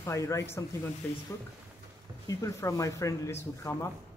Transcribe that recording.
If I write something on Facebook, people from my friend list would come up.